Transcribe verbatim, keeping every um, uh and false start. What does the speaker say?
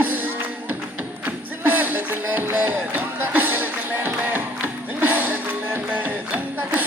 ജില്ലേലെ ജില്ലേലെ.